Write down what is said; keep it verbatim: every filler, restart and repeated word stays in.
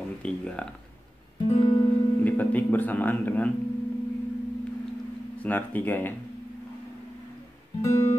Tiga. Dipetik bersamaan dengan senar tiga ya.